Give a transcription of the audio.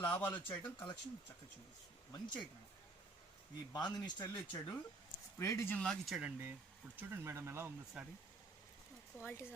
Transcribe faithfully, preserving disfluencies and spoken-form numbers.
లాభాలు వచ్చే item collection చక్కగా చూపిస్తుంది. మంచి ఐటమ్. ఈ బాందిని స్టైల్లో ఇచ్చాడు, స్ప్రే డిజైన్ లాగా ఇచ్చాడండి. ఇప్పుడు చూడండి మేడం, ఎలా ఉంది శారీ. క్వాలిటీ.